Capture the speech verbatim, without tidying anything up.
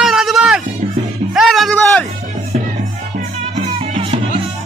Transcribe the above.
রাজু ভাই, এ রাজু ভাই।